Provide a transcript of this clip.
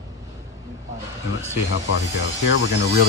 And let's see how far he goes. Here we're gonna really